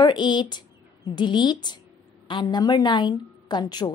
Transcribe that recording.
Number 8, delete. And number 9, control.